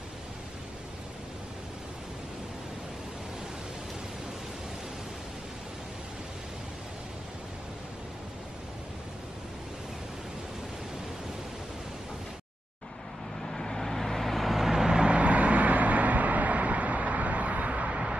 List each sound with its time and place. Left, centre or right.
13.5 s vehicle: centre
15.0 s vehicle: right